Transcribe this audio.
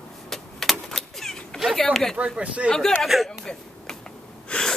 Okay, I'm good. Break my saber. I'm good, I'm good, I'm good.